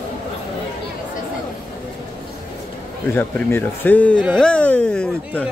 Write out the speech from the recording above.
Hoje é a primeira feira. Eita!